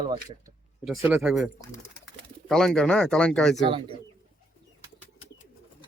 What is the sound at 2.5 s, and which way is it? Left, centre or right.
Speech, centre.